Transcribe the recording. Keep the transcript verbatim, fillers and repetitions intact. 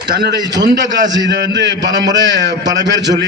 தன்னுடைய சொந்த காசு, இதை வந்து பல முறை பல பேர் சொல்லி.